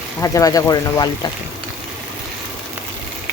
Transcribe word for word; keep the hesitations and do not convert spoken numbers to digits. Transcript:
ভাজা ভাজা করে নেবো আলুটাকে।